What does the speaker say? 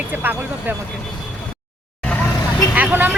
দেখছে, পাগল ভাববে আমাকে। এখন আমরা।